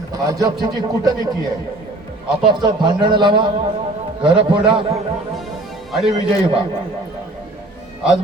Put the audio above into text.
भाजपची जी कूटनीती आहे, आपापसात भांडणं लावा, घरं फोडा आणि विजयी व्हा. आज.